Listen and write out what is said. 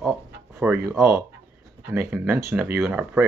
for you all and making mention of you in our prayers.